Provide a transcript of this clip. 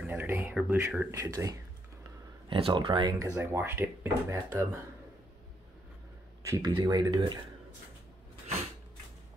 The other day, or blue shirt, I should say. And it's all drying because I washed it in the bathtub. Cheap, easy way to do it.